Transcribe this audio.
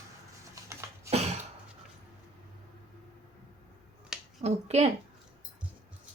Okay.